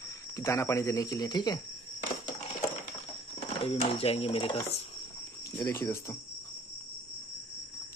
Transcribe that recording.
दाना पानी देने के लिए, ठीक है। ये भी मिल जाएंगे मेरे पास। ये देखिए दोस्तों।